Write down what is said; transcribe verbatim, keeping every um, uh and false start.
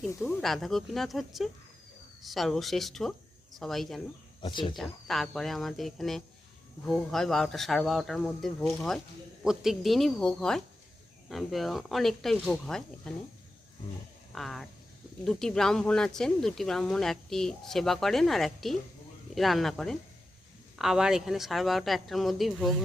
কিন্তু রাধা গোপীনাথ হচ্ছে সর্বশ্রেষ্ঠ, সবাই জানো। আচ্ছা, সেটা। তারপরে আমাদের এখানে ভোগ হয় বারোটা সাড়ে বারোটার মধ্যে ভোগ হয়, প্রত্যেক দিনই ভোগ হয়, অনেকটাই ভোগ হয় এখানে। আর দুটি ব্রাহ্মণ আছেন, দুটি ব্রাহ্মণ একটি সেবা করেন আর একটি রান্না করেন। আবার এখানে সাড়ে বারোটা একটার মধ্যেই ভোগ।